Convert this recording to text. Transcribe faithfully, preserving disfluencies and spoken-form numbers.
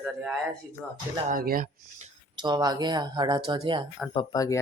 આવ્યા છીએ. જો, કેટલા વાગ્યા? છ વાગ્યા, સાડા છ થયા અને પપ્પા ગયા.